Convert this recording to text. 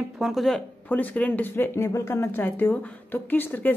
Phone को जो है full screen display enable करना चाहते हो तो किस तरीके।